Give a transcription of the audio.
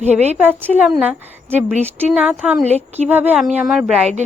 ভেবেই পাচ্ছিলাম না যে বৃষ্টি না থামলে কিভাবে আমি আমার ব্রাইডাল।